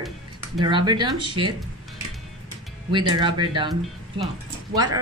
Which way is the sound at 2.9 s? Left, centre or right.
Centre.